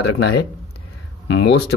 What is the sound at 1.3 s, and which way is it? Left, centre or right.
Speech, left.